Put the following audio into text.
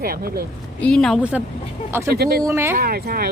ถมให้เลย อีเหนาบุษบออกชมพูไหม ใช่ใช่